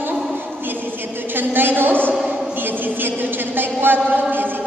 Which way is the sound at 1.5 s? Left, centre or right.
Right.